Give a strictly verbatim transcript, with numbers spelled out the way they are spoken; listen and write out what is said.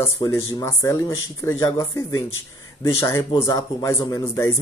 Das folhas de macela em uma xícara de água fervente. Deixar repousar por mais ou menos dez